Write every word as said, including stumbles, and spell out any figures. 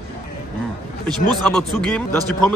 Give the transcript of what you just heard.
Ich muss aber zugeben, dass die Pommes